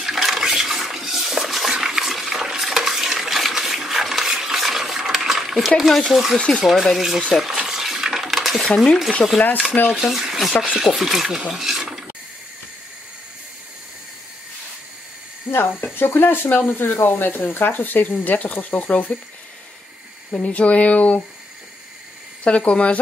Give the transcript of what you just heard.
Ik kijk nooit zo precies hoor bij dit recept. Ik ga nu de chocola smelten en straks de koffie toevoegen. Nou, chocola smelt natuurlijk al met een graad of 37 of zo geloof ik. Ik ben niet zo heel... Zet ik maar.